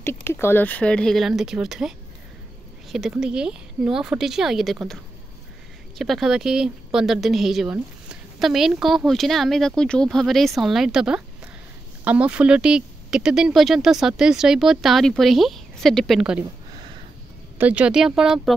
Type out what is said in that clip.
ଟିକେ colour fade ହେଇଗଲାଣି, ଦେଖିପାରୁଥିବେ। ଇଏ ଦେଖନ୍ତୁ, ଇଏ ନୂଆ ଫୁଟିଛି। ଆଉ ଇଏ ଦେଖନ୍ତୁ, ଇଏ ପାଖାପାଖି 15 ଦିନ ହେଇଯିବଣି। ତ ମେନ୍ କ'ଣ ହେଉଛି ନା, ଆମେ ତାକୁ ଯେଉଁ ଭାବରେ ସନଲାଇଟ୍ ଦେବା, ଆମ ଫୁଲଟି କେତେ ଦିନ ପର୍ଯ୍ୟନ୍ତ ସତେଜ ରହିବ ତାରି ଉପରେ ହିଁ ସେ ଡିପେଣ୍ଡ କରିବ। ତ ଯଦି ଆପଣ